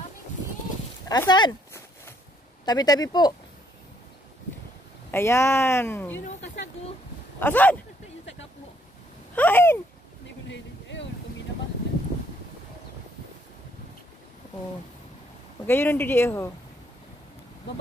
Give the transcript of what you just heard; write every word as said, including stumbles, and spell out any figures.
Asan? Tabi-tabi po. Ayan. Yun o, kasago. Asan? Yung sa kapo. Hain! Hindi ko na ayun, kuminama. Oh. Magayon ang didi ho.